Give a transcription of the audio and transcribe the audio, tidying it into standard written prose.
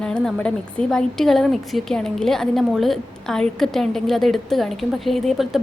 നമ്മുടെ mixie. White colour മിക്സിയൊക്കെ ആണെങ്കിൽ അതിന്റെ മുകളിൽ അഴുക്കൊക്കെ ഉണ്ടെങ്കിൽ അത് എടുത്ത് കാണിക്കും. പക്ഷേ ഇതേപോലത്തെ